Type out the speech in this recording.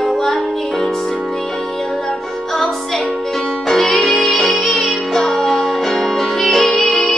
One needs to be alone. Oh, save me, people.